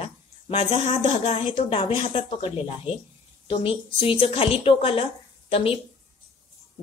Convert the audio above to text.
माझा हा धागा आहे तो डाव्या हातात पकडलेला आहे, तो मी सुईचं खाली टोक आलं तर मी.